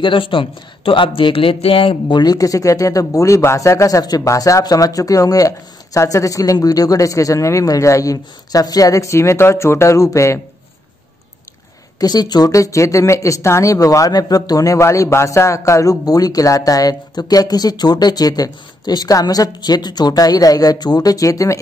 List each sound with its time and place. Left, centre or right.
0.0 s speech: left
12.0 s speech: left